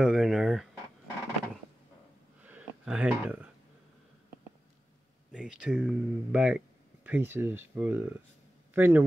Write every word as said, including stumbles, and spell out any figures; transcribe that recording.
Up in there. I had to, these two back pieces for the fender.